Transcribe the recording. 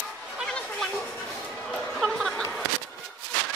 Pero ako nagkulang. Sobrang sarap, guys.